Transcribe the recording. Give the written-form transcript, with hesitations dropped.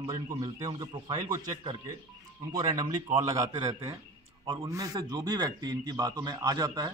Number इनको मिलते हैं, उनके प्रोफाइल को चेक करके उनको रैंडमली कॉल लगाते रहते हैं और उनमें से जो भी व्यक्ति इनकी बातों में आ जाता है।